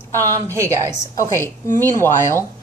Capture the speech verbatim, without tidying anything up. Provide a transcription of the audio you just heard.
Um, hey guys. Okay, meanwhile,